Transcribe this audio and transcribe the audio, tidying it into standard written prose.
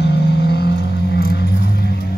(no speech)